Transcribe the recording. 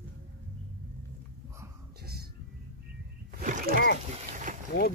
Oh.